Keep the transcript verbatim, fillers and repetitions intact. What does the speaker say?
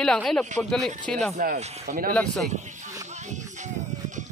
Silang, ay lang, pagdali, silang. Relax lang.